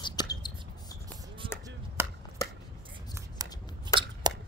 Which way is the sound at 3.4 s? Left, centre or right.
Centre.